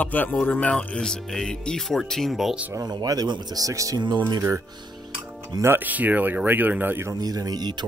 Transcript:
Up that motor mount is a E14 bolt, so I don't know why they went with a 16 millimeter nut here, like a regular nut. You don't need any